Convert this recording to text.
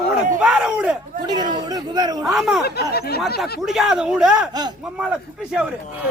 வீடு குபேர வீடு. குடிக்கிற வீடு குபேர வீடு. ஆமா, மத்த குடிக்காத வீடு உம்மால குட்டி சேவரு.